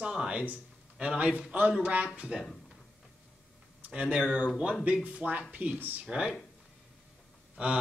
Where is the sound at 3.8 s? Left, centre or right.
Centre.